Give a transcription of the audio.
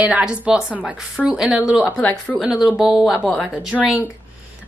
And I just bought some like fruit in a little, I put like fruit in a little bowl. I bought like a drink.